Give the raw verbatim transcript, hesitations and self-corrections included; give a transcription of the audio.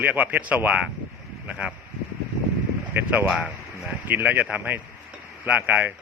เรียกว่าเพชรสว่างนะครับ เพชรสว่างนะกินแล้วจะทำให้ ร่างกาย